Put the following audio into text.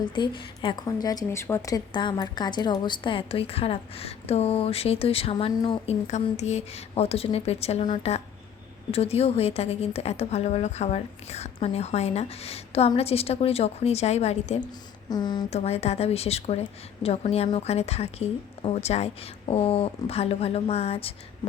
বলতে এখন যা জিনিসপত্রের দাম আর কাজের অবস্থা এতই খারাপ, তো সেই তো সামান্য ইনকাম দিয়ে অতজনের পেট চালানোটা যদিও হয়ে থাকে, কিন্তু এত ভালো ভালো খাবার মানে হয় না। তো আমরা চেষ্টা করি যখনই যাই বাড়িতে, তোমাদের দাদা বিশেষ করে যখনই আমি ওখানে থাকি ও যায়, ও ভালো ভালো মাছ।